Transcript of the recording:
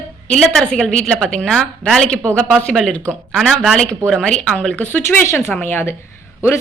இல்லத்தரசிகள் வீட்டில் பார்த்தீங்கன்னா வேலைக்கு போக பாசிபிள் இருக்கும். ஆனால் வேலைக்கு போகிற மாதிரி அவங்களுக்கு சுச்சுவேஷன்ஸ் அமையாது. ஒரு